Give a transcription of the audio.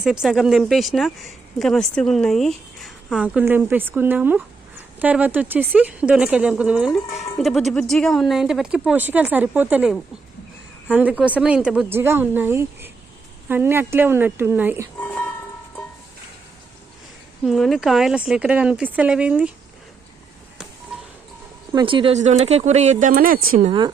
సేపు సగం తెంపేసిన, ఇంకా మస్తుగా ఉన్నాయి. ఆకులు తెంపేసుకుందాము. తర్వాత వచ్చేసి దొండకాయలు తెంపుకుందాము. కానీ ఇంత బుజ్జి బుజ్జిగా ఉన్నాయంటే వాటికి పోషకాలు సరిపోతలేవు, అందుకోసమే ఇంత బుజ్జిగా ఉన్నాయి. అన్నీ అట్లే ఉన్నట్టున్నాయి. ఇంకొన్ని కాయలు అసలు ఎక్కడ కనిపిస్తలేవేంది. మంచి ఈరోజు దొండకాయ కూర చేద్దామని వచ్చిన.